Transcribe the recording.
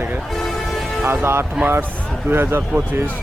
আজ 8 মার্চ 2025।